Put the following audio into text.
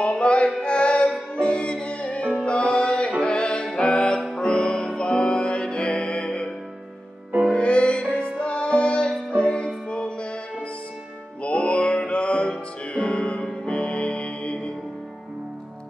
All I have needed, thy hand hath provided. Great is thy faithfulness, Lord, unto me.